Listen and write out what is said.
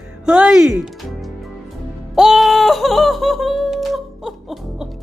เฮ้ย โอ้โห